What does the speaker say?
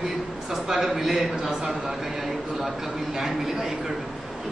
सस्ता अगर मिले 50-60 हज़ार का या 1-2 लाख का कोई लैंड मिले ना एकड़ में, तो।